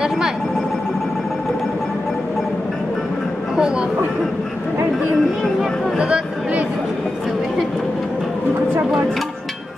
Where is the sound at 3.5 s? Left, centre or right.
Centre.